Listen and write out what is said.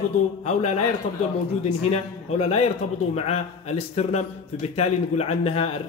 هؤلاء لا يرتبطوا، الموجودين هنا هؤلاء لا يرتبطوا مع ال sternum، فبالتالي نقول عنها.